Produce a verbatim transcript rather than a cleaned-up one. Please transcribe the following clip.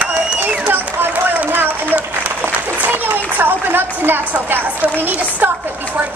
Is built on oil now, and they're continuing to open up to natural gas, but we need to stop it before it